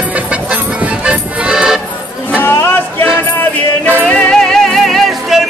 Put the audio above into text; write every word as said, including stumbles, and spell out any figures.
Más que a nadie en este